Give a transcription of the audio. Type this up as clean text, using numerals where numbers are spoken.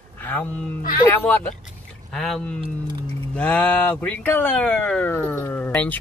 ហាមាត់មើល Green color, orange.